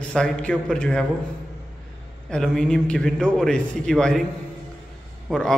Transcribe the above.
Side के ऊपर जो है वो एल्यूमिनियम की विंडो और एसी की वायरिंग और।